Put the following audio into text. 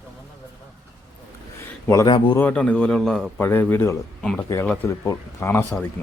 വളരെ അപൂർവമായിട്ടാണ് ഇതുപോലെയുള്ള പഴയ വീടുകൾ നമ്മുടെ കേരളത്തിൽ ഇപ്പോൾ കാണാൻ സാധിക്കുന്നത്.